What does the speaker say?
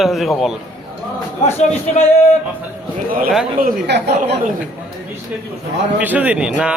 খবর। 520 টাকা। হ্যাঁ, 20 কেজি নি না।